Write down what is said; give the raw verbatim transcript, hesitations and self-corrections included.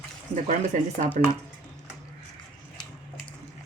இந்த குழம்பு செஞ்சு சாப்பிட்லாம்.